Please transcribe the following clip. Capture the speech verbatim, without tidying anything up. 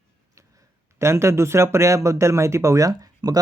त्यानंतर दुसऱ्या पर्यायाबद्दल माहिती पाहूया. बघा.